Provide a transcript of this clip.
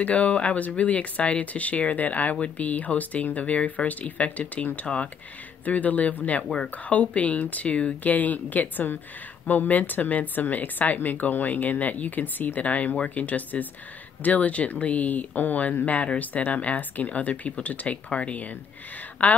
Ago, I was really excited to share that I would be hosting the very first Effective Team Talk through the Live Network, hoping to get some momentum and some excitement going, and that you can see that I am working just as diligently on matters that I'm asking other people to take part in. I